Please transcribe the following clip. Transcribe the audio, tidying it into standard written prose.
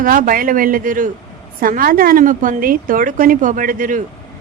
బయలువెళ్ళుదురు, సమాధానము పొంది తోడుకొని పోబడుదురు.